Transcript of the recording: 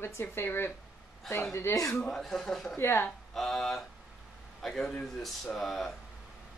What's your favorite thing to do? Spot? Yeah. I go to this.